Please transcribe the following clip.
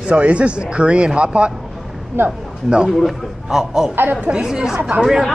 So is this Korean hot pot? No. No. Oh. This is Korean.